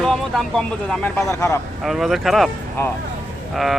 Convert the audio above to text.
দাম কম বলছে, আমের বাজার খারাপ। আমার বাজার খারাপ? হ্যাঁ।